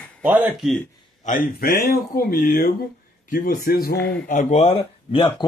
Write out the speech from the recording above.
Olha aqui. Aí venham comigo que vocês vão agora me acompanhar.